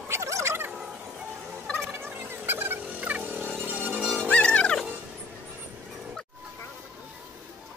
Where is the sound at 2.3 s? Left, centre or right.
Right.